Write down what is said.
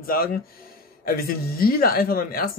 Sagen. Wir sehen Lila einfach beim ersten.